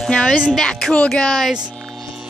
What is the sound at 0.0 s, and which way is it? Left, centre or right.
Speech, centre.